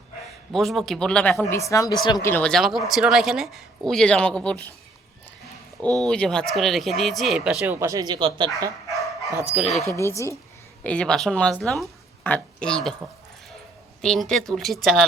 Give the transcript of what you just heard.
বসবো কি বললাম, এখন বিশ্রাম বিশ্রাম কি নেবো? জামা কাপড় ছিল না এখানে, ওই যে জামা কাপড় ওই যে ভাঁজ করে রেখে দিয়েছি, এই পাশে ও পাশে ওই যে কর্তারটা ভাঁজ করে রেখে দিয়েছি। এই যে বাসন মাজলাম। আর এই দেখো তিনটে তুলসীর চারা।